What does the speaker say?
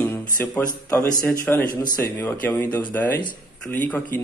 O seu pode talvez seja diferente, não sei. Meu aqui é o Windows 10. Clico aqui.